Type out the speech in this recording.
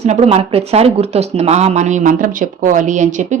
మనకు ప్రతిసారి గుర్తొస్తుంది, మనం ఈ మంత్రం చెప్పుకోవాలి అని చెప్పి.